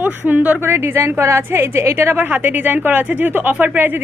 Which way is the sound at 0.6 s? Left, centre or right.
Right.